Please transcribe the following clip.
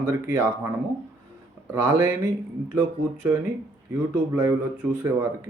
అందరికీ ఆహ్వానము. రాలేని ఇంట్లో కూర్చొని యూట్యూబ్ లైవ్లో చూసేవారికి.